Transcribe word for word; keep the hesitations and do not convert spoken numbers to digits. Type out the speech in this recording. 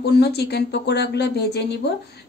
সম্পূর্ণ চিকেন পকোড়াগুলো ভেজে নিব।